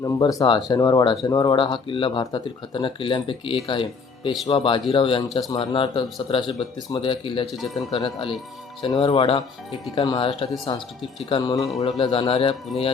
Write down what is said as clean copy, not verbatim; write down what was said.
Number 6, Shaniwarwada. Shaniwarwada हा किल्ला भारतातील खतरनाक किल्ल्यांपैकी एक आहे. पेशवा बाजीराव यांच्या स्मरणार्थ 1732मध्ये या किल्ल्याचे जतन करण्यात आले. शनिवारवाडा हे ठिकाण महाराष्ट्रातील सांस्कृतिक ठिकाण म्हणून ओळखल्या जाणाऱ्या पुणे या.